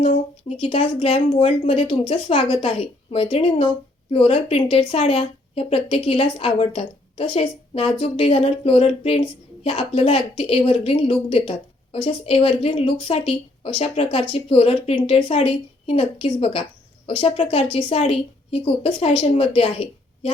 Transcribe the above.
Nikita's glam वर्ल्डमध्ये तुमचं स्वागत आहे. मैत्रिणींनो, फ्लोरल प्रिंटेड साड्या ह्या प्रत्येकीलाच आवडतात. तसेच नाजूक designer floral prints ह्या आपल्याला अगदी एव्हरग्रीन लुक देतात. अशाच एव्हरग्रीन लुकसाठी अशा प्रकारची फ्लोरल प्रिंटेड साडी ही नक्कीच बघा. अशा प्रकारची साडी ही खूपच फॅशनमध्ये आहे. या.